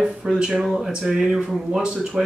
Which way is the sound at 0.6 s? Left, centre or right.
Centre.